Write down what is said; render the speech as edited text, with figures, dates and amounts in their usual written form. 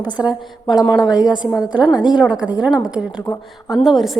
பேசுகிறேன். வளமான வைகாசி மாதத்தில் நதிகளோட கதைகளை நம்ம கேட்டுட்ருக்கோம். அந்த வரிசை.